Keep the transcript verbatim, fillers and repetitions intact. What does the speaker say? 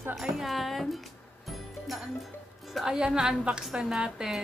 So, ayan. Na so, ayan, na-unbox na natin.